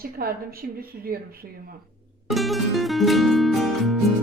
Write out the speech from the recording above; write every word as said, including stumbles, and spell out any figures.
Çıkardım. Şimdi süzüyorum suyumu.